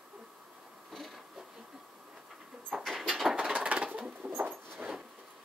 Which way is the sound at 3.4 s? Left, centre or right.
Centre.